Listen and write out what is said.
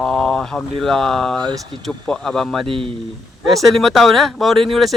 Alhamdulillah, rezeki cukup Abang Madi. Lesen 5 tahun eh, baru renew lesen.